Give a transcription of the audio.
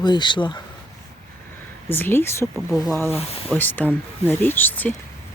Вийшла з лісу, побувала ось там на річці.